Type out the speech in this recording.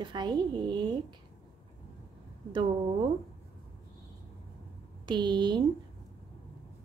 1 2 3।